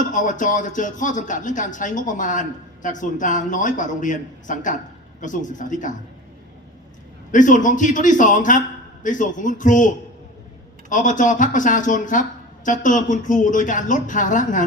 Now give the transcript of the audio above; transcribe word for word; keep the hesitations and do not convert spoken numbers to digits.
อบจจะเจอข้อจำกัดเรื่องการใช้งบประมาณ จากส่วนกลางน้อยกว่าโรงเรียนสังกัดกระทรวงศึกษาธิการ ในส่วนของทีตัวที่สองครับ ในส่วนของคุณครู อบจพรรคประชาชนครับ จะเติมคุณครูโดยการลดภาระงาน